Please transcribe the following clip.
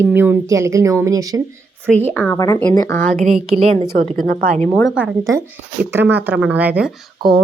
Immunity അല്ലെങ്കിൽ nomination free ആവണം എന്ന് ആഗ്രഹിക്കില്ലേ എന്ന് ചോദിക്കുന്നു. അപ്പോൾ അനുമോള് പറഞ്ഞത് ഇത്രമാത്രമാണ്. അതായത്.